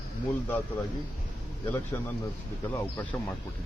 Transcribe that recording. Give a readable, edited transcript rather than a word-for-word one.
ಮೂಲದಾತರಾಗಿ election ಅನ್ನು ನಡೆಸಲಿಕ್ಕೆಲ್ಲ ಅವಕಾಶ ಮಾಡಿಕೊಟ್ಟಿದ್ದಾರೆ.